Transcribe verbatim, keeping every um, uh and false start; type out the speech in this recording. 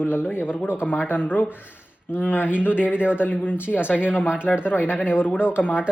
ఎవరు కూడా ఒక మాట అనరు. హిందూ దేవి దేవతల గురించి అసహ్యంగా మాట్లాడతారు, అయినా కానీ ఎవరు కూడా ఒక మాట.